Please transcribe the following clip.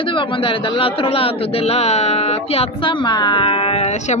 Dovevamo andare dall'altro lato della piazza, ma siamo